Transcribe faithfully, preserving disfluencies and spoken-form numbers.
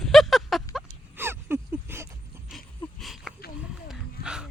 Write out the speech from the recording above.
ผมมันเริ่มยาว